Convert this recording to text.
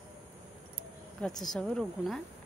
ଗଛ ସବୁ ରୁଗୁଣା।